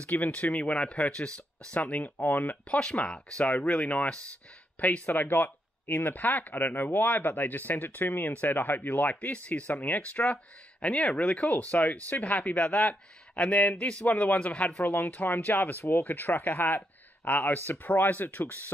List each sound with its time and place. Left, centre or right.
0.0 s a man's voice: left
2.7 s a man's voice: left
10.2 s a man's voice: left
14.9 s speech: left